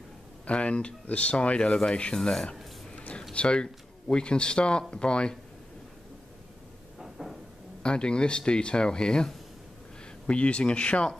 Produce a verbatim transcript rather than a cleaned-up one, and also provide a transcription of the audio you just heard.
and the side elevation there. So we can start by adding this detail here. We're using a sharp